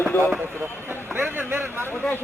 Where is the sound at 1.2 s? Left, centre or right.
Right.